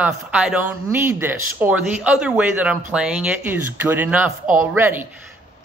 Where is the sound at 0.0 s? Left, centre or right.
Centre.